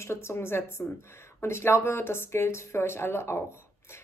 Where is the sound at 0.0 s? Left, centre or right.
Left.